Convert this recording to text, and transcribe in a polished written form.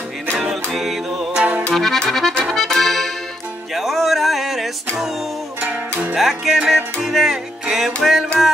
En el olvido. Y ahora eres tú la que me pide que vuelva.